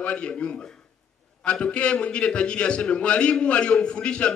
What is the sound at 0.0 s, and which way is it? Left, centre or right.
A man's voice, left.